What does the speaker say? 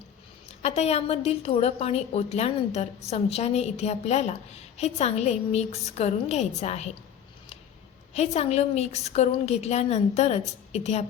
आता यामधील थोडं पाणी ओतल्यानंतर चमच्याने इथे आपल्याला हे चांगले मिक्स करून घ्यायचं आहे. हे चांगलं मिक्स करून घेतल्यानंतरच इथे.